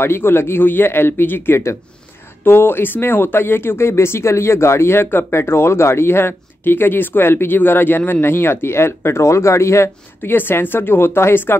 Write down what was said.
गाड़ी को लगी हुई है LPG kit. तो इसमें होता यह क्योंकि बेसिकली ये गाड़ी है पेट्रोल गाड़ी है, ठीक है जी, इसको LPG वगैरह जेन्युइन नहीं आती, पेट्रोल गाड़ी है। तो ये सेंसर जो होता है इसका